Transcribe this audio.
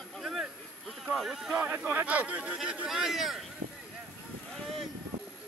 What's the call? What's the call? Echo, echo.